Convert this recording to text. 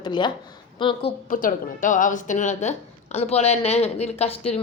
ഇല്ല. അപ്പോൾ നമുക്ക് ഉപ്പിട്ട് കൊടുക്കണം കേട്ടോ ആവശ്യത്തിനുള്ളത്. അതുപോലെ തന്നെ ഇതിൽ കസ്തൂരി.